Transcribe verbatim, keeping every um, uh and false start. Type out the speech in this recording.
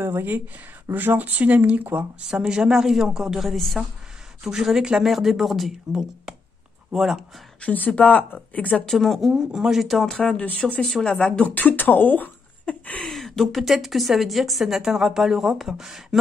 Vous voyez, le genre tsunami, quoi. Ça m'est jamais arrivé encore de rêver ça. Donc, j'ai rêvé que la mer débordait. Bon, voilà. Je ne sais pas exactement où. Moi, j'étais en train de surfer sur la vague, donc tout en haut. Donc, peut-être que ça veut dire que ça n'atteindra pas l'Europe. Mais